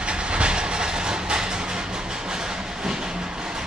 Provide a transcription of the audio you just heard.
(no speech)